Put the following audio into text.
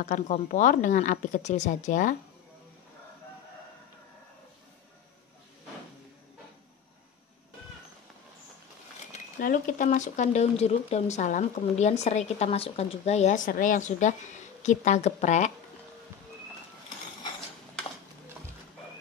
Nyalakan kompor dengan api kecil saja. Lalu kita masukkan daun jeruk, daun salam, kemudian serai kita masukkan juga ya, serai yang sudah kita geprek.